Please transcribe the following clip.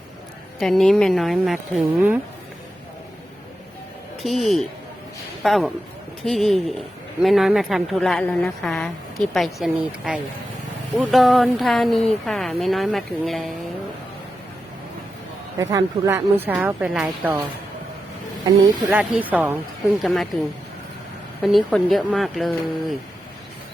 ตอนนี้แม่น้อยมาถึง ที่ เป้าที่แม่น้อยมาทำธุระแล้วนะคะ ที่ไปรษณีย์ไทย อุดรธานีค่ะแม่น้อยมาถึงแล้ว ไปทำธุระเมื่อเช้าไปหลายต่อ อันนี้ธุระที่สองเพิ่งจะมาถึง วันนี้คนเยอะมากเลย